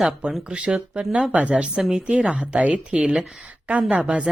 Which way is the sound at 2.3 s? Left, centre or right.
Right.